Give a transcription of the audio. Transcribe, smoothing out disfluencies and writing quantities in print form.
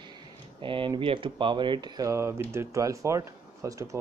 And we have to power it with the 12 watt. First of all,